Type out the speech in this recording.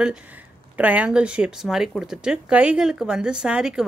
Triangle shapes மாதிரி கொடுத்துட்டு கைகளுக்கு வந்து சாரீக்கு.